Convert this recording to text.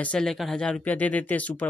ऐसे लेकर 1000 रुपया दे देते सुपर।